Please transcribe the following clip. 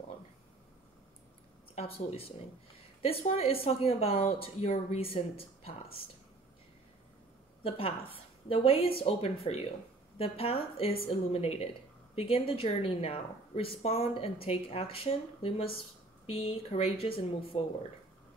On. It's absolutely stunning. This one is talking about your recent past. The path. The way is open for you. The path is illuminated. Begin the journey now. Respond and take action. We must be courageous and move forward.